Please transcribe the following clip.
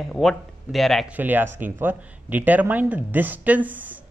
What they are actually asking for, determine the distance.